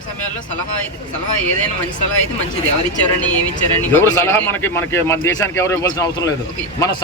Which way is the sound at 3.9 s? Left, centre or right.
Centre.